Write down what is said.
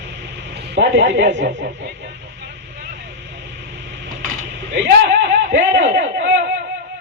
ભાથીજી, બેસો. બેસો.